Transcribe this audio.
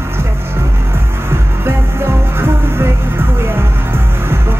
Trzeci. Będą kurwy i chuje, bo